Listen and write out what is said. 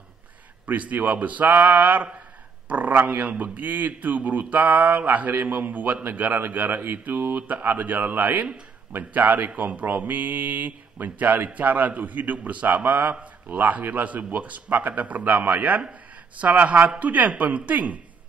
Peristiwa besar, perang yang begitu brutal, akhirnya membuat negara-negara itu tak ada jalan lain, mencari kompromi, mencari cara untuk hidup bersama. Lahirlah sebuah kesepakatan perdamaian. Salah satunya yang penting.